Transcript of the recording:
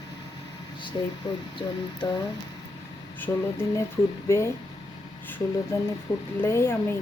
সেই পর্যন্ত 16 দিনে ফুটবে। 16 দিনে ফুটলেই আমি।